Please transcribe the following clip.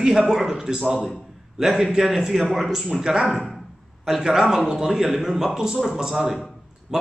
فيها بعد اقتصادي، لكن كان فيها بعد اسمه الكرامة، الكرامة الوطنية اللي ما بتنصرف مصاري. ما.